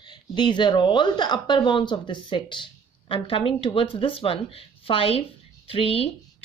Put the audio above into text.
These are all the upper bounds of this set. I'm coming towards this one, 5, 3,